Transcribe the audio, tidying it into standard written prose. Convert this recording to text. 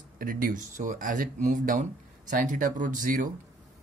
reduced. So as it moved down, sine theta approached 0.